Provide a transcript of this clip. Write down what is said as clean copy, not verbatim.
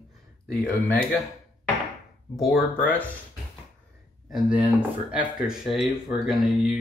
The Omega boar brush. And then for aftershave, we're gonna